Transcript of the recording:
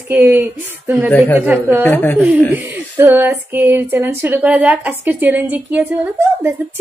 আজকে তোমরা দেখতে থাকো। তো আজকের চ্যালেঞ্জ শুরু করা যাক। আজকের চ্যালেঞ্জে কি আছে বলো তো, দেখাচ্ছি।